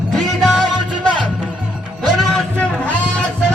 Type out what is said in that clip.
जिजाऊ सुता. मनुसिंहासन.